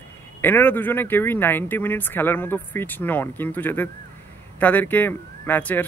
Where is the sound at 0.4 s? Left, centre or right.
Centre.